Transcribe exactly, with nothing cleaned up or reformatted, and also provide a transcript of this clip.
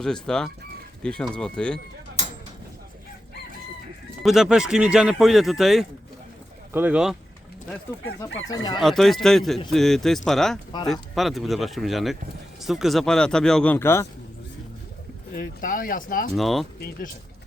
Parzysta, pięćdziesiąt złotych. Budapeszki miedziane po ile tutaj? Kolego? To jest stówkę do zapłacenia. A to jest, to, to, to jest para? Para. To jest para tych Budapeszków miedzianych. Stówkę za parę, a ta białogonka? Y, Ta jasna, No. pięć dyszek.